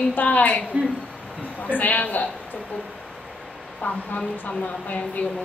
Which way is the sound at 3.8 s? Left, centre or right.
Left.